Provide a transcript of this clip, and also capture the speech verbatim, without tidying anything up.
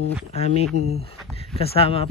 Aming kasama.